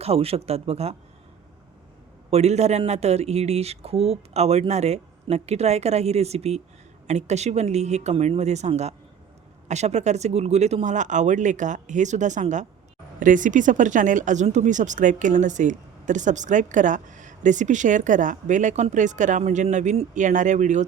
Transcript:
खाऊ शकतात. बघा, वडीलधाऱ्यांना तर ही डिश खूप आवडणार आहे. नक्की ट्राय करा ही रेसिपी आणि कशी बनली हे कमेंटमध्ये सांगा. अशा प्रकारचे गुलगुले तुम्हाला आवडले का हे सुद्धा सांगा. रेसिपी सफर चॅनेल अजून तुम्ही सबस्क्राईब केलं नसेल तर सबस्क्राईब करा, रेसिपी शेअर करा, bell icon press करा, म्हणजे नवीन येणाऱ्या व्हिडिओ.